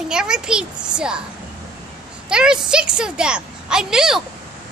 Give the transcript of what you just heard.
Every pizza. There are 6 of them. I knew.